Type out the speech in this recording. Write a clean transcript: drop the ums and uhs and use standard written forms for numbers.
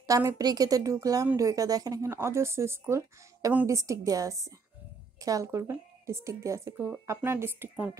তো আমি প্রিকেতে ঢুকলাম, ঢুকে দেখেন এখানে অজস্র স্কুল এবং ডিস্ট্রিক্ট দেওয়া আছে, খেয়াল করবেন ডিস্ট্রিক্ট দেওয়া আছে। তো আপনার ডিস্ট্রিক্ট কোনটা?